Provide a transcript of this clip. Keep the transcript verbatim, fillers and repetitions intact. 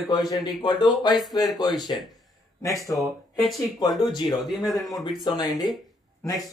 Coefficient equal to y square coefficient. Next h equal to zero. దీని మీద రెండు మూడు బిట్స్ ఉన్నాయండి. నెక్స్ట్.